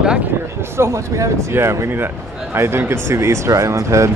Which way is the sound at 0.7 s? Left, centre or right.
Right.